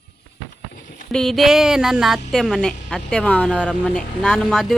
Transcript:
ನೋಡಿ, ಇದೇ ನನ್ನ ಅತ್ತೆ ಮನೆ, ಅತ್ತೆ ಮಾವನವರ ಮನೆ. ನಾನು ಮದುವೆ.